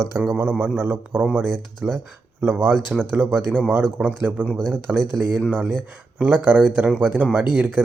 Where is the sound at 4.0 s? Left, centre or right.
Centre.